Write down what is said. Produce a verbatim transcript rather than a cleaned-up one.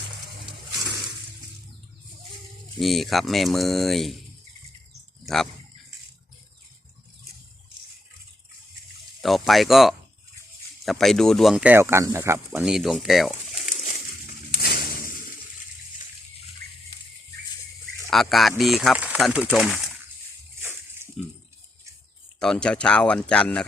นี่ครับแม่เมย ครับ ต่อไปก็ จะไปดูดวงแก้วกันนะครับ วันนี้ดวงแก้ว อากาศดีครับท่านผู้ชม ตอนเช้าๆวันจันทร์นะ